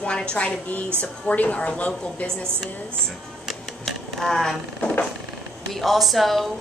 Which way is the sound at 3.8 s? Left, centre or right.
Centre.